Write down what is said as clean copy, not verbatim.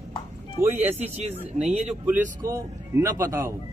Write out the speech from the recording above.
कोई ऐसी चीज नहीं है जो पुलिस को न पता हो।